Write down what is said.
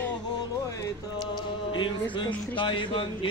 Din Sfânta Evanghelie.